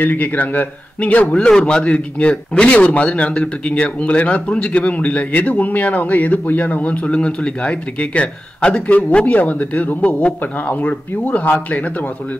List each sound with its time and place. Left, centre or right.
0.0 s speech: left
1.2 s a man's voice: centre; by 7.0 s left
7.1 s a man's voice: left